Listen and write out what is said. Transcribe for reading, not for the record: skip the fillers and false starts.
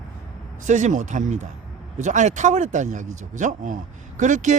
쓰지 못합니다. 그죠? 안에 타버렸다는 이야기죠. 그죠? 그렇게.